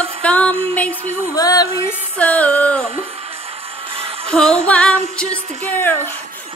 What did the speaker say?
Thumb makes me worrisome. Oh, I'm just a girl.